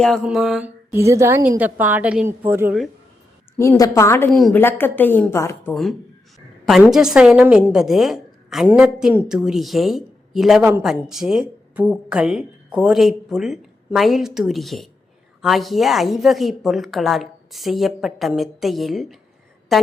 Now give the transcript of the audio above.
ஆகுமா? இதுதான் இந்த பாடலின் பொருள். இந்த பாடலின் விளக்கத்தையும் பார்ப்போம். பஞ்சசயனம் என்பது அன்னத்தின் தூரிகை, இலவம் பஞ்சு, பூக்கள், கோரைப்புல், மயில் தூரிகை ஆகிய ஐவகை பொருட்களால் செய்யப்பட்ட மெத்தையில்.